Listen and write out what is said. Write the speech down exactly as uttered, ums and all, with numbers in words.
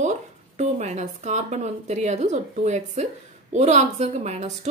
Two minus, carbon வந்து தெரியாது, so two X, ஒரு ஆக்சிஜனுக்கு மைனஸ் டூ.